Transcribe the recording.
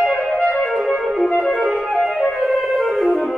(no speech)